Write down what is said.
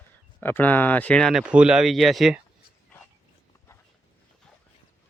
આપણા શેણાને ફૂલ આવી ગયા છે.